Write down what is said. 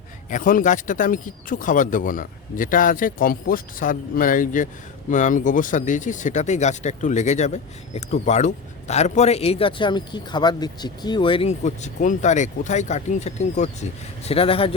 এখন গাছটাতে আমি কিচ্ছু খাবার দেবো না, যেটা আছে কম্পোস্ট সার, মানে এই যে আমি গোবর সার দিয়েছি সেটাতেই গাছটা একটু লেগে যাবে, একটু বাড়ুক। তারপরে এই গাছে আমি কি খাবার দিচ্ছি, কি ওয়ারিং করছি, কোন তারে কোথায় কাটিং সেটিং করছি সেটা দেখার।